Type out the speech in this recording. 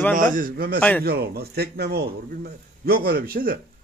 Hayvan da. Aziz, memesi güzel olmaz. Tek meme olur. Bilmem. Yok öyle bir şey de.